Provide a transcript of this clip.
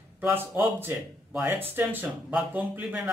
Plus object বা extension বা complement.